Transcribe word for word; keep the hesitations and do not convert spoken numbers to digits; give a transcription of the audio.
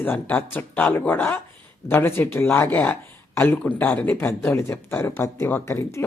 అంట. చుట్టాలు కూడా దొండ చెట్టు లాగే అల్లుకుంటారని పెద్దోళ్ళు చెప్తారు. ప్రతి ఒక్కరింట్లో.